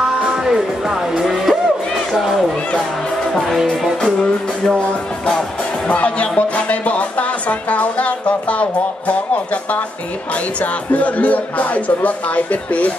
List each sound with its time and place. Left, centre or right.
0.3 s music: centre
4.0 s music: centre
5.9 s speech: left